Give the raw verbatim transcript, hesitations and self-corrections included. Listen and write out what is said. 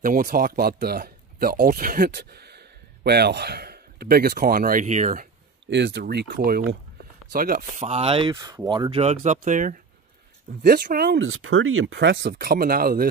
Then we'll talk about the, the ultimate, well, the biggest con right here is the recoil. So I got five water jugs up there. This round is pretty impressive coming out of this.